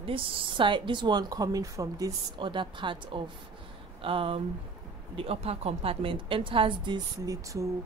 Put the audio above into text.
This side, this one coming from this other part of the upper compartment enters this little.